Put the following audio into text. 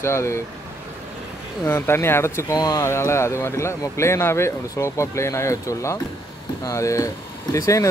அது தண்ணி அடைச்சிக்கும். அதனால் அது மாதிரி இல்லை, நம்ம பிளெயினாகவே ஒரு ஸ்லோப்பாக பிளெயினாகவே வச்சு விடலாம். அது டிசைன்.